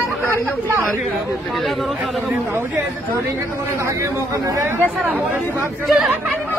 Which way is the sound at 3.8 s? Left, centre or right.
Right.